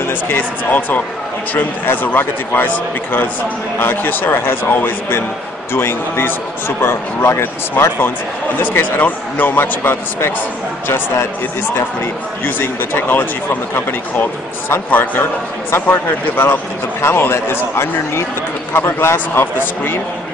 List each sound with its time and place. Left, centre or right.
0.3 s a man's voice: left
12.4 s a man's voice: left